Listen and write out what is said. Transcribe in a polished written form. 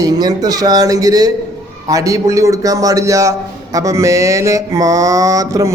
ഇങ്ങനത്തെ ഷ ആണെങ്കിൽ അടി പുള്ളി കൊടുക്കാൻ പാടില്ല. അപ്പം മേലെ മാത്രം.